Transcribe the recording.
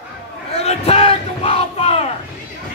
And attack the wildfire!